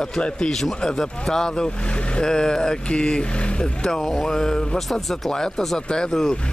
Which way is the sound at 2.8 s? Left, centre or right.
Left.